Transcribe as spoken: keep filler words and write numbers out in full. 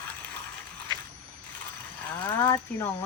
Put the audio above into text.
อ่าพี่น้อง